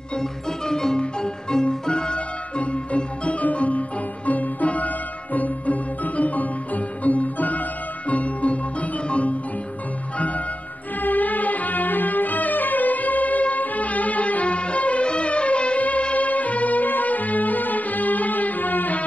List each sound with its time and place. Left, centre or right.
0.1 s music: centre; by 19.0 s left